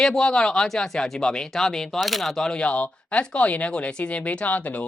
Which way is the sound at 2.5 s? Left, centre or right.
Left.